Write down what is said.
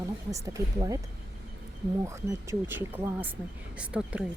Ось такий плед. Мохнатючий, класний, 130.